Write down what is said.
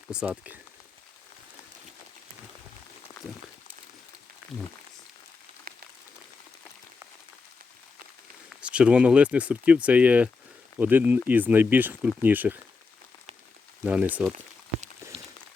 Посадки. Так. З червоноглисних сортів це є один із найбільш крупніших даний сорт.